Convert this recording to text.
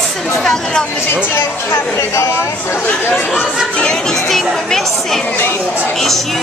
Fella on the video camera there. The only thing we're missing is you.